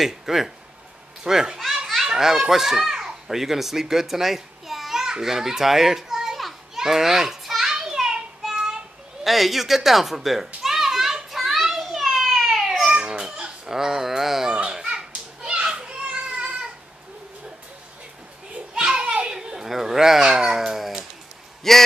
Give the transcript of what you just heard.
Come here. Come here. I have a question. Are you going to sleep good tonight? Yeah. You're going to be tired? Yeah. All right. I'm tired, Daddy. Hey, you get down from there. Dad, I'm tired. All right. All right. Yeah.